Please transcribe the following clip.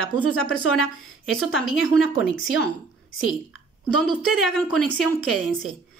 La puso esa persona, eso también es una conexión. Sí, donde ustedes hagan conexión, quédense.